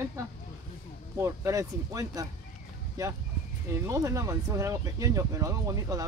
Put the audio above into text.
Por 350. Ya, no es la mansión, es algo pequeño, pero algo bonito a la